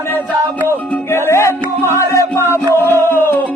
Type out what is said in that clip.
যাব, গেলে তোমারে পাবো।